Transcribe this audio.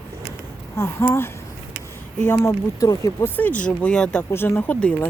Ага. І я, мабуть, трохи посиджу, бо я так уже находилась.